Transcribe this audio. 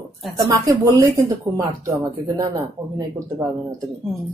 তা মাকে বললেই কিন্তু খুব মারতো আমাকে, না না অভিনয় করতে পারবে না তুমি।